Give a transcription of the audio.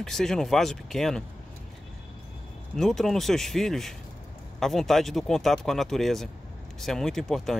Que seja num vaso pequeno, nutram nos seus filhos a vontade do contato com a natureza. Isso é muito importante.